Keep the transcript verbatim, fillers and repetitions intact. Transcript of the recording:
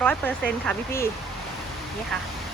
ร้อยเปอร์เซ็นต์ค่ะพี่ๆนี่ค่ะ